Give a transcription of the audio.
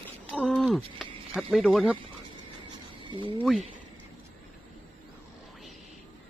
คัดไม่โดนครับ อุ้ย